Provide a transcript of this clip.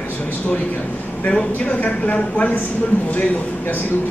Revisión histórica. Pero quiero dejar claro cuál ha sido el modelo que ha sido